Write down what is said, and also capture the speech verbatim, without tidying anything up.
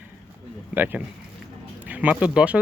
দেখেন, মাত্র দশ।